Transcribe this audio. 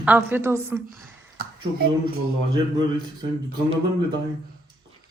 Afiyet olsun. Çok zormuş vallahi. Acayip böyle sen dükkanlardan bile daha iyi.